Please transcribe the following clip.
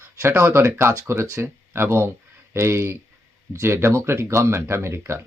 সেটা হয়তো অনেক কাজ করেছে এবং এই যে ডেমোক্রেটিক গভর্নমেন্ট আমেরিকার,